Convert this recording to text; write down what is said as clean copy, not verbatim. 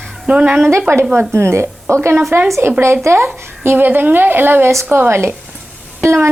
నూనె అన్నది పడిపోతుంది. ఓకేనా ఫ్రెండ్స్, ఇప్పుడైతే ఈ విధంగా ఇలా వేసుకోవాలి.